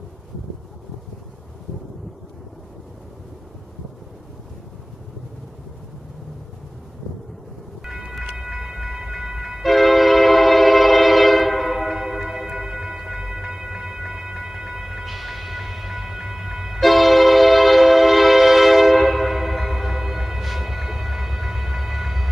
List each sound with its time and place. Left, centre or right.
8.4 s train: centre
9.6 s train: centre